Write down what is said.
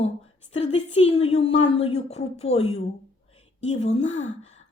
З традиційною манною крупою. І вона